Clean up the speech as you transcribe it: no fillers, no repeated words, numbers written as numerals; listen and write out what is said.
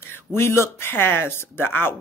We look past the outward.